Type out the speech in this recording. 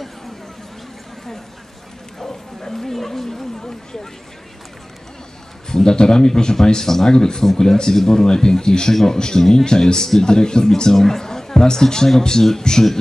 Fundatorami, proszę Państwa, nagród w konkurencji wyboru najpiękniejszego szczenięcia jest dyrektor Liceum Plastycznego przy